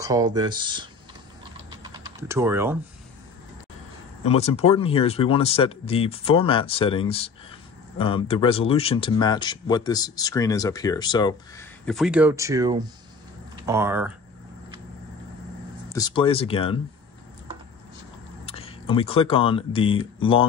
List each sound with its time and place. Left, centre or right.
0.0 s speech: centre
1.8 s typing: centre
4.2 s speech: centre
11.8 s speech: centre
15.9 s speech: centre
18.4 s speech: centre